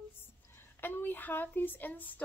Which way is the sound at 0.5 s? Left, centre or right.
Left.